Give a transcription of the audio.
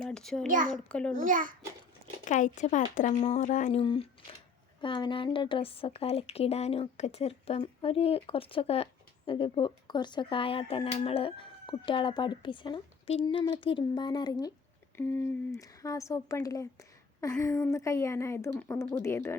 അടിച്ചു വാരലും തുടക്കലുള്ളൂ. കഴിച്ച പാത്രം മോറാനും അവനവന്റെ ഡ്രസ്സൊക്കെ അലക്കിയിടാനും ഒക്കെ ചെറുപ്പം ഒരു കുറച്ചൊക്കെ ഇത് കുറച്ചൊക്കെ ആയാൽ തന്നെ നമ്മൾ കുട്ടികളെ പഠിപ്പിച്ചണം. പിന്നെ നമ്മൾ തിരുമ്പാനിറങ്ങി. ആ സോപ്പ് കണ്ടില്ലേ, ഒന്ന് കഴിയാനായതും ഒന്ന് പുതിയതും.